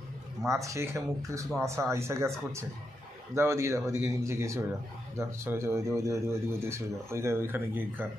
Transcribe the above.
মাছ খেয়ে খেয়ে মুখ থেকে শুধু আইসা গ্যাস করছে। যাও ওইদিকে, যাও ওইদিকে, নিচে গিয়ে সরে যাও, যাও সরে যাও, ওইদিকে ওইদিকে ওইদিকে ওইদিকে ওইদিকে সরে যাও, ওইখানে গিয়ে।